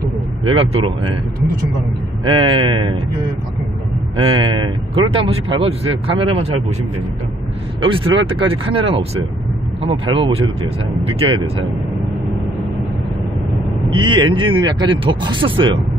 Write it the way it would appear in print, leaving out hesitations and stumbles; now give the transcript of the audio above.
도로. 외곽도로. 예. 동두천 가는 길. 예. 그게 가끔 올라가요. 예. 그럴 때 한 번씩 밟아주세요. 카메라만 잘 보시면 되니까. 여기서 들어갈 때까지 카메라는 없어요. 한번 밟아보셔도 돼요, 사장님. 느껴야 돼요, 사장님. 이 엔진은 약간 좀 더 컸었어요.